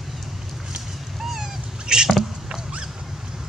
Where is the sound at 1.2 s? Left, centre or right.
Centre.